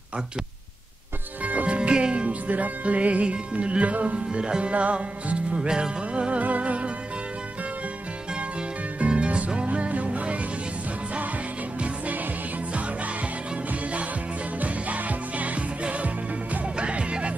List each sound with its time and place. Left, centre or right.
1.4 s music: right
1.8 s music: centre
9.0 s music: right
14.6 s music: right